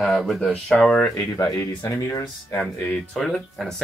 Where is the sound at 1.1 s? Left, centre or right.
Left.